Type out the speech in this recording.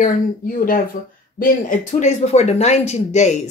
You would have been 2 days before the 19 days.